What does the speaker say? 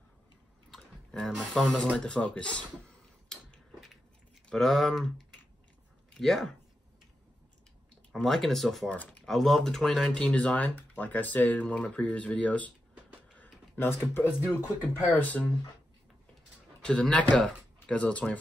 And my phone doesn't like to focus. But, yeah. I'm liking it so far. I love the 2019 design, like I said in one of my previous videos. Now let's do a quick comparison to the NECA Godzilla 24.